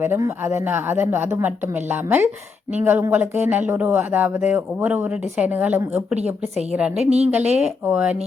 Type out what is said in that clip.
வரும். அது மட்டும் இல்லாமல் நீங்கள் உங்களுக்கு நல்ல ஒரு, அதாவது ஒவ்வொரு ஒரு டிசைனுகளும் எப்படி எப்படி செய்கிறான்னு நீங்களே.